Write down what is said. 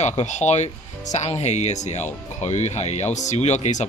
話佢開生氣嘅時候，佢係有少咗幾十。